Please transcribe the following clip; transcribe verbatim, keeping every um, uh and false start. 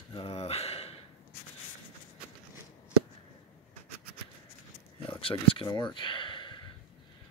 Uh, yeah, looks like it's gonna work.